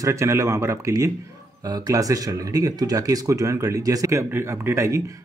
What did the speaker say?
दूसरा चैनल है वहाँ पर आपके लिए क्लासेस चल रही हैं, ठीक है। तो जाके इसको ज्वाइन कर लीजिए, जैसे कि अपडेट आएगी।